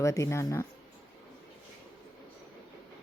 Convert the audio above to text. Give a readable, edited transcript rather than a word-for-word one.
పర్వదినాన.